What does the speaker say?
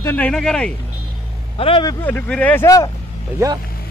नहीं ना कह रही। अरे वीरेश भैया।